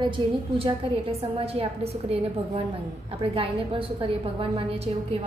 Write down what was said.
જેની પૂજા કરીએ એટલે સમજીએ આપણે શું કરીએ, એને ભગવાન માનીએ. આપણે ગાયને પણ શું કરીએ, ભગવાન માનીએ છીએ એવું કહેવા.